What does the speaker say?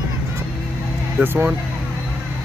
This one.